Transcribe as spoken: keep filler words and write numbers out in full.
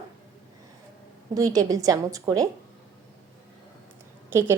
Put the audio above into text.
দুই টেবিল চামচ করে। কেকের।